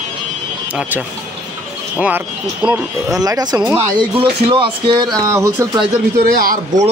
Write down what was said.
আচ্ছা মামা, আর কোনো লাইট আছে মামা? না, এইগুলো ছিল আজকের হোলসেল প্রাইসের ভিতরে। আর বড়।